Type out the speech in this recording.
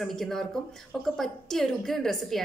ശ്രമിക്കുന്നവർക്കും ഒക്കെ പറ്റിയ ഒരു ഉഗ്രൻ റെസിപ്പിയാണ്.